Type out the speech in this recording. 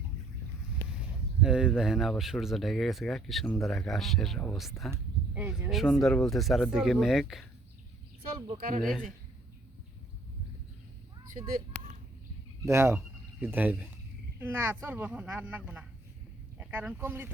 এই দেখেন আবার সূর্য ঢেকে গেছে গা, কি সুন্দর আকাশের অবস্থা। এই যে সুন্দর বলতে চারিদিকে মেঘ। চলবো, কারণ এই যে শুধু দেখাও কি দেখাইবে। না চলবো না, আর নাকবো না, কারণ কমলি।